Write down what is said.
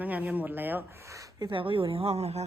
นักงานกันหมดแล้ว พี่แพรก็อยู่ในห้องนะคะ